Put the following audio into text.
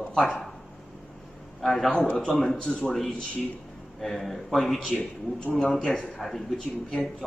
话题，然后我又专门制作了一期，关于解读中央电视台的一个纪录片，叫。